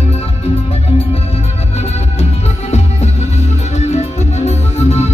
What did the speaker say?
(no speech)